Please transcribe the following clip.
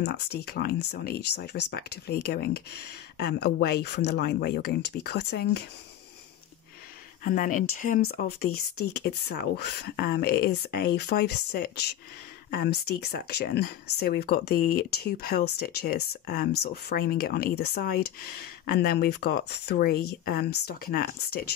That steek line, so on each side respectively, going away from the line where you're going to be cutting. And then in terms of the steek itself, it is a 5-stitch steek section. So we've got the 2 purl stitches sort of framing it on either side, and then we've got 3 stockinette stitches.